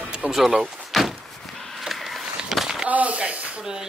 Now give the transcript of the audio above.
Om Solo. Oh, kijk, voor de